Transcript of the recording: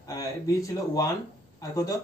B ছিল 1 আর কত?